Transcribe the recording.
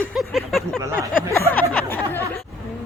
มันก็ถูกแล้วล่ะต้องให้คนมีระบบ